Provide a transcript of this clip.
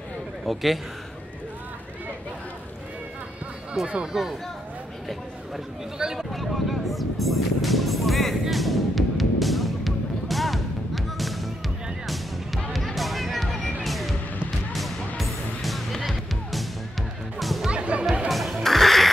Oke. Go, go, go. Oke.